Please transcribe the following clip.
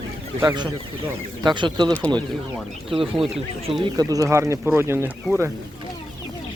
Так що телефонуйте. Телефонуйте до чоловіка, дуже гарні породні в них кури.